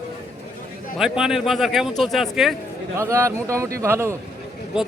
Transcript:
ভাই, পানের বাজার কেমন চলছে আজকে? বাজার মোটামুটি ভালো। গত